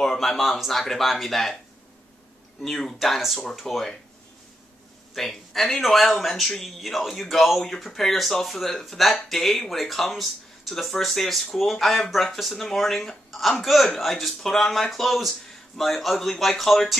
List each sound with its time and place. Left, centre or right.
0.0 s speech: centre
2.6 s speech: centre
5.1 s speech: centre